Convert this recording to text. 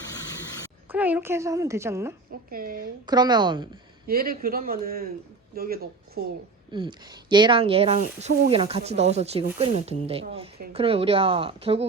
그냥 이렇게 해서 하면 되지 않나? 오케이. 그러면 얘를 그러면은 여기에 넣고. 얘랑 얘랑 소고기랑 같이 넣어서 지금 끓이면 된대. 아, 오케이. 그러면 우리가 결국.